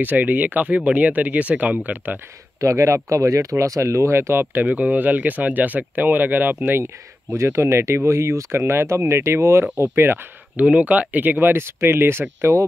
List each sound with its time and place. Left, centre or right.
0.0 s speech: right
2.6 s speech: right
4.6 s speech: centre; by 12.6 s right